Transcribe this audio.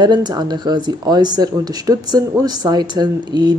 Während andere sie äußerst unterstützen und Seiten ihn.